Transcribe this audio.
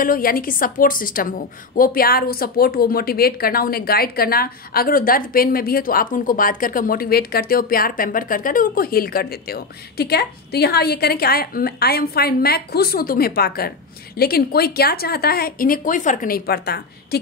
हो, यानी कि सपोर्ट सिस्टम हो, वो प्यार, वो सपोर्ट, वो मोटिवेट करना, उन्हें गाइड करना। अगर वो दर्द पेन में भी है तो आप उनको बात कर कर मोटिवेट करते हो, प्यार पैम्पर कर कर उनको हील कर देते हो, ठीक है। तो यहाँ ये करें कि I am fine, मैं खुश हूँ तुम्हें पाकर, लेकिन कोई क्या चाहता है इन्हें कोई फर्क नहीं पड़ता, ठीक।